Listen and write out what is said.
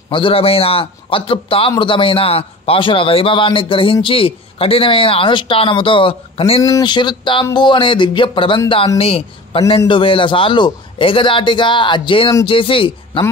మధురమైన అతృప్తామృతమైన పాశుర వైభవాన్ని గ్రహించి కఠినమైన అనుష్ఠానముతో కనిన్ శిరుత్తాంబు అనే దివ్య ప్రబంధాన్ని 12,000 సార్లు ఏకదాటిగా అధ్యయనం చేసి.